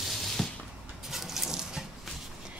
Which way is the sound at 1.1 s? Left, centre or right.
Centre.